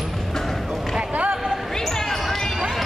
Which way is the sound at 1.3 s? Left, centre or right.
Centre.